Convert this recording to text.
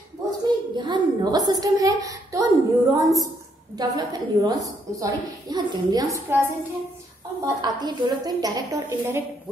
वो उसमें यहाँ नर्वस सिस्टम है तो neurons develop, neurons sorry यहाँ गैंग्लियंस प्रेजेंट है। और बात आती है डेवलपमेंट डायरेक्ट और इनडायरेक्ट।